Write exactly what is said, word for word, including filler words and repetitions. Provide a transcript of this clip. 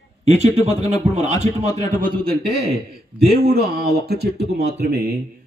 ఏ చెట్టు బతకనప్పుడు మరి ఆ చెట్టు మాత్రం ఎట్ట బతుకుతుందంటే, దేవుడు ఆ ఒక్క చెట్టుకు మాత్రమే.